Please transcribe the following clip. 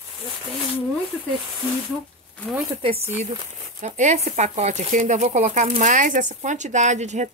Eu tenho muito tecido, muito tecido. Então, esse pacote aqui, eu ainda vou colocar mais essa quantidade de